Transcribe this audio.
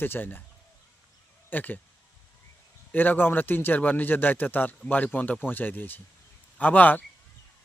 চাই না একে। এরকম আমরা 3-4 বার নিজের দায়িত্বে তার বাড়ি পর্যন্ত পৌঁছাই দিয়েছি। আবার।